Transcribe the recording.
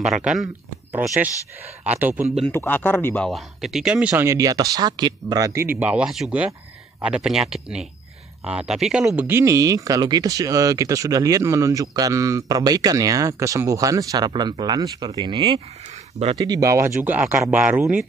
Menggambarkan proses ataupun bentuk akar di bawah. Ketika misalnya di atas sakit, berarti di bawah juga ada penyakit nih. Nah, tapi kalau begini, kalau kita sudah lihat menunjukkan perbaikan ya, kesembuhan secara pelan-pelan seperti ini, berarti di bawah juga akar baru nih.